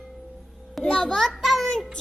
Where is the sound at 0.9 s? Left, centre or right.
Centre.